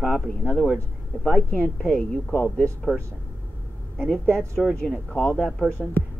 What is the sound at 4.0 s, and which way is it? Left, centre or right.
Speech, centre.